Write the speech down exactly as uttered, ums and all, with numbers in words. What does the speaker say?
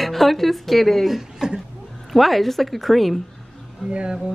I'm just kidding. Why? It's just like a cream. Yeah.